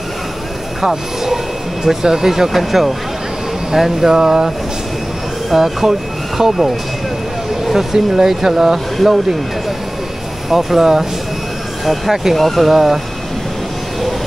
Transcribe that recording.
Cups with visual control and cobot to simulate the loading of the packing of the.